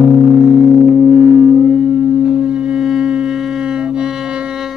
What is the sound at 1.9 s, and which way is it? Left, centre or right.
Music, right.